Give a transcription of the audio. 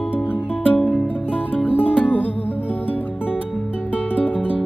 (no speech)